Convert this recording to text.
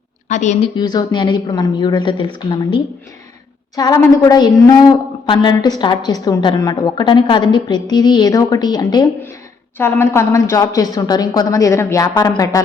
అది ఎందుకు యూజ్ అవుతుంది అనేది ఇప్పుడు మనం ఈ వీడియోలో తెలుసుకుందామండి. చాలామంది కూడా ఎన్నో పనులు స్టార్ట్ చేస్తూ ఉంటారనమాట. ఒక్కటని కాదండి, ప్రతిదీ ఏదో ఒకటి. అంటే చాలామంది, కొంతమంది జాబ్ చేస్తుంటారు, ఇంకొంతమంది ఏదైనా వ్యాపారం పెట్టాలి.